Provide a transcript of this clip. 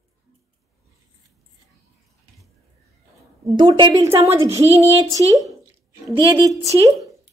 2 table চামচ ঘি নিয়েছি, দিয়ে দিচ্ছি।